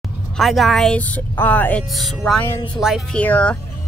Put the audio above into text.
Hi guys, it's Ryan's Life here.